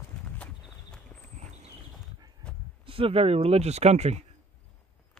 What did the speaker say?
This is a very religious country.